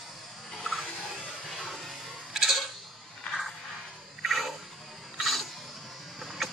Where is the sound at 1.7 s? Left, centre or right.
Centre.